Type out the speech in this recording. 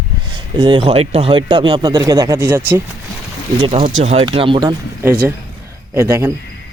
এই যে হোয়াইটটা আমি আপনাদেরকে দেখাতে যাচ্ছি, যেটা হচ্ছে হোয়াইট রামবুটান। এই যে এই দেখেন।